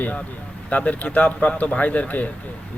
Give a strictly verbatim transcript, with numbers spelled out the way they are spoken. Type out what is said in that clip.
তাদের কিতাব প্রাপ্ত ভাইদেরকে।